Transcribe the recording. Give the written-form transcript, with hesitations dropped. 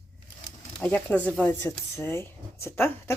А як називається цей? Це так?